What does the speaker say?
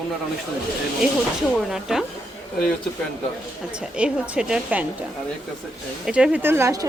এই হচ্ছে ওড়নাটা, এই হচ্ছে প্যান্টটা। আচ্ছা, এই হচ্ছে এটার প্যান্টটা। আর একটা আছে এটার ভিতর লাস্ট।